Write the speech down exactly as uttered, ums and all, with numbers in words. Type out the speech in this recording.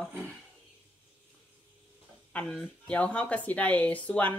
อันเดี๋ยวเฮาก็สิได้ส่วน